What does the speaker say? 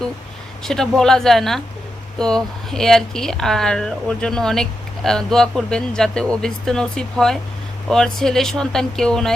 সেটা বলা যায় না। তো এ আর কি। আর ওর জন্য অনেক দোয়া করবেন যাতে ও বেহেশত নসিব হয়। ওর ছেলে সন্তান কেউ নাই।